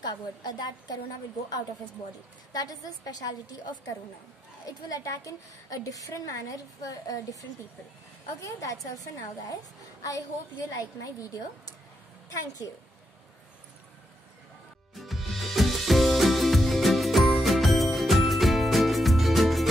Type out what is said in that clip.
Recovered. That corona will go out of his body. That is the speciality of corona. It will attack in a different manner for different people. Okay, that's all for now, guys. I hope you like my video. Thank you.